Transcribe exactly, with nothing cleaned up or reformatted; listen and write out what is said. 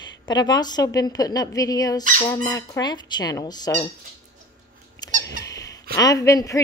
But I've also been putting up videos for my craft channel, so I've been pretty